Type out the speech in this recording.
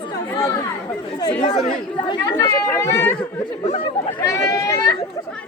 Сергій, Сергій. 4, 3.